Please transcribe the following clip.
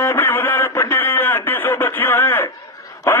अपनी વધારે पड़ी रही है, 250 बच्चियों है। और।